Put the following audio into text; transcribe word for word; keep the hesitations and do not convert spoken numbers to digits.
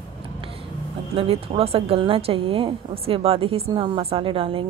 मतलब ये थोड़ा सा गलना चाहिए, उसके बाद ही इसमें हम मसाले डालेंगे।